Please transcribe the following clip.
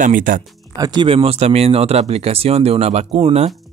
La mitad. Aquí vemos también otra aplicación de una vacuna.